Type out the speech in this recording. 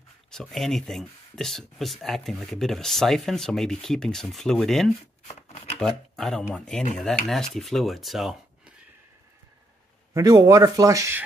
So anything, this was acting like a bit of a siphon, so maybe keeping some fluid in, but I don't want any of that nasty fluid. So I'm gonna do a water flush.